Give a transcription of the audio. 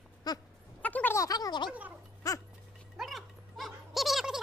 हाँ, सब क्यों बैठ गए, खड़ा क्यों हो गया भाई? हाँ।